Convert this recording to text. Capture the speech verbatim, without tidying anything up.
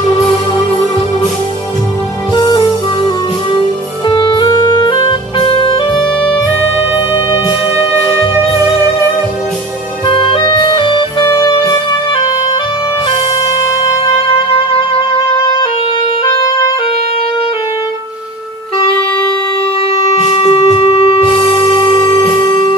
(no speech)